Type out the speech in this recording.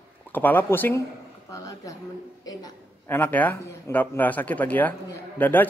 Kepala pusing? Kepala udah enak. Enak ya? Iya. Nggak sakit lagi ya? Iya. Dada.